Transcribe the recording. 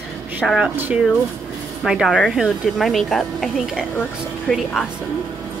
Shout out to my daughter who did my makeup. I think it looks pretty awesome.